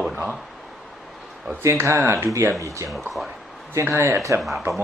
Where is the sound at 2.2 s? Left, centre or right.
Right.